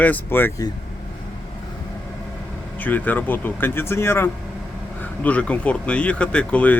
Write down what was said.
Безпеки. Чуєте роботу кондиціонера. Дуже комфортно їхати, коли